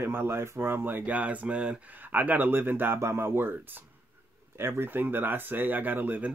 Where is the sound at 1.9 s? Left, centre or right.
Right.